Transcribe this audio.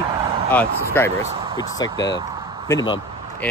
Subscribers, which is like the minimum.